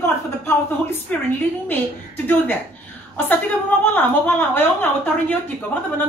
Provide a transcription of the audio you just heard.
God for the power of the Holy Spirit in leading me to do that. Au sa tekivu vavola, mo vola, o yau ga au tarogi au tiko, vakacava na